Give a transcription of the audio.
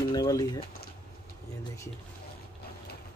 मिलने वाली है। ये देखिए।